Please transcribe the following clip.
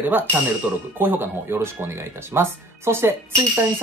ればチャンネル登録、高評価の方よろしくお願いいたします。そして、Twitter、